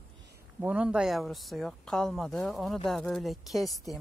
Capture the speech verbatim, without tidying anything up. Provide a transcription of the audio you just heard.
Bunun da yavrusu yok, kalmadı. Onu da böyle kestim.